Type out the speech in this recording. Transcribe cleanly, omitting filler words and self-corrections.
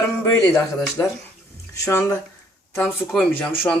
Böyleydi arkadaşlar. Şu anda tam su koymayacağım. Şu anda.